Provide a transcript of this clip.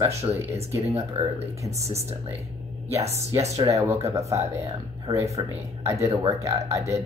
Especially is getting up early consistently. Yes, yesterday I woke up at 5 a.m. Hooray for me. I did a workout. I did.